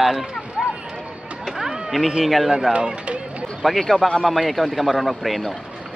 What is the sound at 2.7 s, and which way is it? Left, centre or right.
Speech, right.